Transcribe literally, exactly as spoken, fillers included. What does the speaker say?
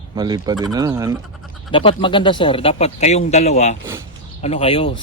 Mali pa din ano. Ano? Dapat maganda, sir. Dapat kayong dalawa, ano kayo,